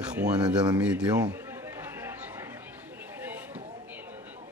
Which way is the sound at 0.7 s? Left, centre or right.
Centre.